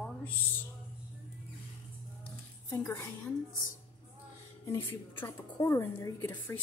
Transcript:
Finger hands. And if you drop a quarter in there, you get a free